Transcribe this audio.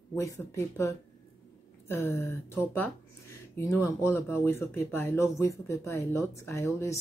Wafer paper topper. You know I'm all about wafer paper. I love wafer paper a lot. I always